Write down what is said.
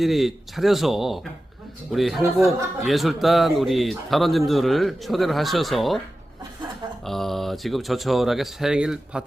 차려서 우리 행복예술단 우리 단원님들을 초대를 하셔서 지금 조촐하게 생일 파티.